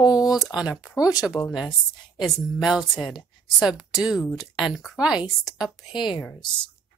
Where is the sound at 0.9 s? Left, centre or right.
Left.